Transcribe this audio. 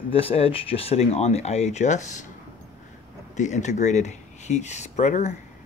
This edge just sitting on the IHS, the integrated Heatspreader.